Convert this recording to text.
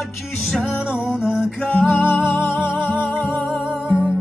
汽車の中。